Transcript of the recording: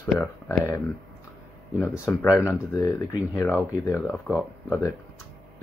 Where you know, there's some brown under the green hair algae there that I've got, or the